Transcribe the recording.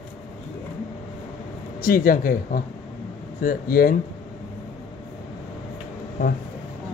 记这样可以啊，是盐啊。